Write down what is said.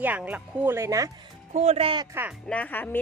อย่างละคู่เลยนะ คู่แรกค่ะนะคะ